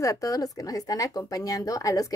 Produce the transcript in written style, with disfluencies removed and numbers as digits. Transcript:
A todos los que nos están acompañando, a los que